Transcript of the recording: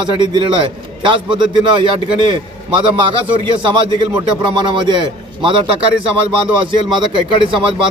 साठी दिलेला आहे. त्याच पद्धतीनं या ठिकाणी माझा मागासवर्गीय समाज देखील मोठ्या प्रमाणामध्ये आहे. माझा टकारी समाज बांधव असेल, माझा कैकाडी समाज बांधव.